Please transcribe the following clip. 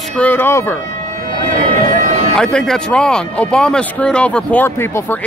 Screwed over. I think that's wrong. Obama screwed over poor people for